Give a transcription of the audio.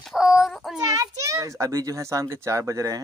4 19। Guys अभी जो है शाम के 4 बज रहे हैं।